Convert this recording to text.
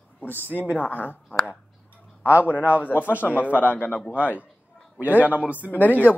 Urusimbi nta, aha, oya. Ahubwo nabavuze ati Wafashe amafaranga naguhaye uyajyana mu Rusimbi. Nari ngiye.